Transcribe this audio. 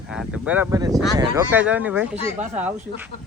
હા, તો બરાબર જ છે ને. રોકાઈ જાવ ને ભાઈ. પછી પાછા આવશું.